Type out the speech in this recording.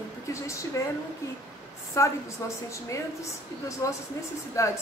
Porque já estiveram aqui, sabem dos nossos sentimentos e das nossas necessidades.